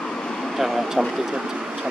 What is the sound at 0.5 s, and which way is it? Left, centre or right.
Vehicle, centre.